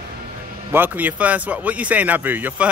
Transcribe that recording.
Welcome your first, what you saying, Abu? Your first.